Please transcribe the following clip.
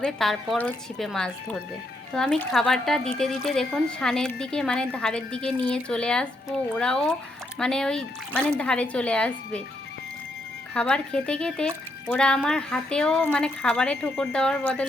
তারপর ও ছিপে মাছ ধরবে। তো আমি খাবারটা দিতে দিতে দেখুন সানের দিকে মানে ধারের দিকে নিয়ে চলে আসবো, ওরাও মানে ওই মানে ধারে চলে আসবে। খাবার খেতে খেতে ওরা আমার হাতেও মানে খাবারে ঠোকর দেওয়ার বদলে।